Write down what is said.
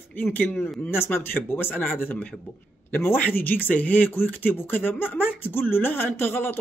يمكن الناس ما بتحبه بس أنا عادة بحبه. لما واحد يجيك زي هيك ويكتب وكذا، ما تقول له لا انت غلط.